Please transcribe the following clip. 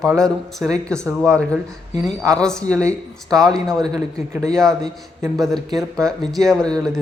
பலரும் சிறைக்கு செல்வார்கள். இனி அரசியலே ஸ்டாலின் அவர்களுக்கு கிடையாது என்பதற்கேற்ப விஜய் அவர்களது.